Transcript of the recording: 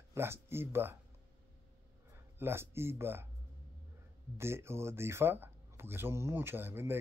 Las Iba de Ifá, porque son muchas, depende de